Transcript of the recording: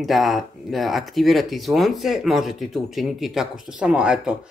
Da aktivirate zvonce, možete to učiniti tako što samo, eto,